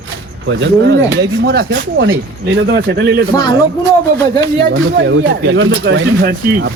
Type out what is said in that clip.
ભજન VIP માં રાખ્યા કોને? લઈ લો, તમારે સેટલ લઈ લો તમારે. માલો કુનો ભજન VIP માં યાર. ઈવન તો કરશી ને ફરશી.